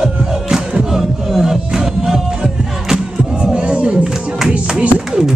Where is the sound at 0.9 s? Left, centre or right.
Centre.